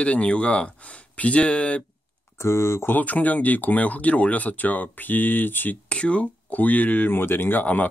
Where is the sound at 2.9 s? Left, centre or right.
Left.